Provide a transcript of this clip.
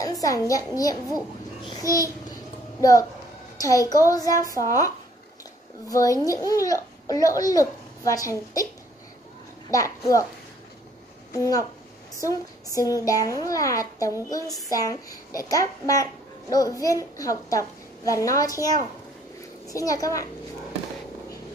Sẵn sàng nhận nhiệm vụ khi được thầy cô giao phó. Với những nỗ lực và thành tích đạt được, Ngọc Dung xứng đáng là tấm gương sáng để các bạn đội viên học tập và noi theo. Xin chào các bạn.